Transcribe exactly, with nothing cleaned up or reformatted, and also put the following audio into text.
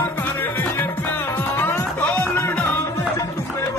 کر لئیے پیار۔ ڈھولنا وچ۔